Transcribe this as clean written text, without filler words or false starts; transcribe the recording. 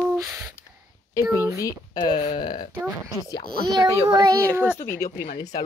E quindi ci siamo, anche perché io vorrei finire questo video prima del saluto.